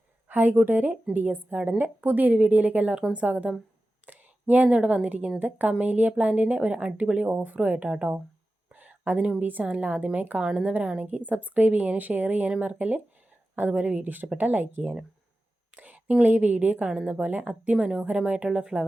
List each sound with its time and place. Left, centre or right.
0.3 s a woman's voice: right
8.7 s a sound: right
9.4 s a woman's voice: right; by 18.9 s centre